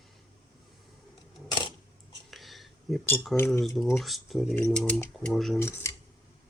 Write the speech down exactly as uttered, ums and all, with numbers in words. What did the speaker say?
І покажу з двох сторін вам кожен.